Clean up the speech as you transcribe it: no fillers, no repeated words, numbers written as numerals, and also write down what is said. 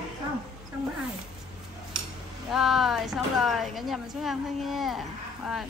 Xong, xong rồi. Rồi, xong rồi, cả nhà mình xuống ăn thôi nha. Rồi.